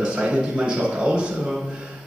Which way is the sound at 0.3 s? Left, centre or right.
Right.